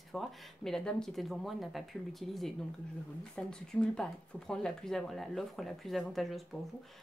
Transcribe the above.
Sephora, mais la dame qui était devant moi n'a pas pu l'utiliser. Donc je vous le dis, ça ne se cumule pas. Il faut prendre l'offre la plus avantageuse pour vous.